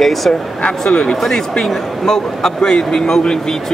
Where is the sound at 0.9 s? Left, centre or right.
Left.